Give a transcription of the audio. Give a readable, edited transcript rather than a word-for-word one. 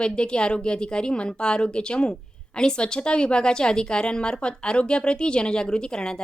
वैद्यकीय आरोग्य अधिकारी, मनपा आरोग्य चमू आणि स्वच्छता विभागाच्या अधिकाऱ्यांमार्फत आरोग्याप्रती जनजागृती करण्यात आली.